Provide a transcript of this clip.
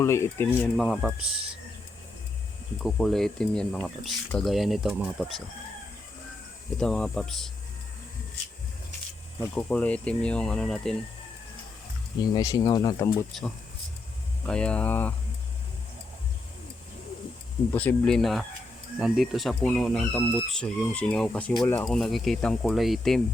Kulay itim yan mga paps. Nagkukulay itim yan mga paps. Kagaya nito mga paps. Oh. Ito mga paps. Nagkukulay itim yung ano natin, yung may singaw ng tambutso. Kaya imposible na nandito sa puno ng tambutso yung singaw kasi wala akong nakikitang kulay itim.